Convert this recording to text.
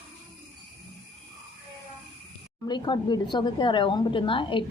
നമ്മൾ ഈ കട്ട് ബീഡ്സൊക്കെ കയറാൻ പറ്റുന്ന.